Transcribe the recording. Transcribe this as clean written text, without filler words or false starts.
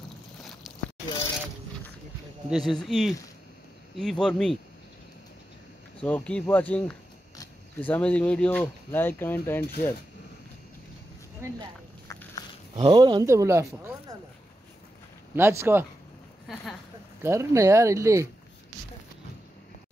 This is E, E for me. So keep watching this amazing video, like, comment and share. ہو، انتے ملا افک۔ ناچ کوا۔ کر نا یار، الے۔